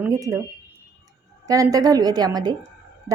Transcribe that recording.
घेतलं. त्यानंतर घालूयात यामध्ये.